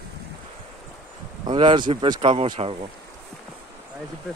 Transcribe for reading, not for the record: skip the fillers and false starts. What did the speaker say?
Vamos a ver si pescamos algo. A ver si.